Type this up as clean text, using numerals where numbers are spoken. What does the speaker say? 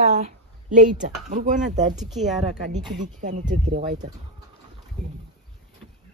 Later muri kuona that kiara kadiki diki kane tag rewhite.